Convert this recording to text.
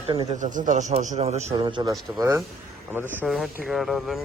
নিতে চাচ্ছেন তারা সরাসরি আমাদের শোরুমে চলে আসতে পারেন। আমাদের শোরুমের ঠিকানাটা হলো।